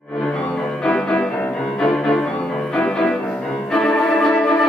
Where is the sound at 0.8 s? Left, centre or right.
Centre.